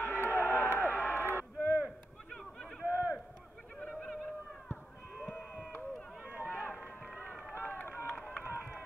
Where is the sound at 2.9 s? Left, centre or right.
Right.